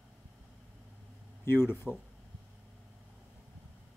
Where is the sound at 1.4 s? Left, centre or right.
Left.